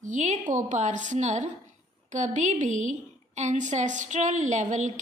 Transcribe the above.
ये कोपार्सनर कभी भी एंसेस्ट्रल लेवल।